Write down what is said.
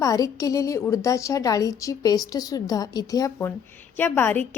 बारीक केलेली उडदाच्या डाळीची पेस्टसुद्धा इथे आपण या बारीक.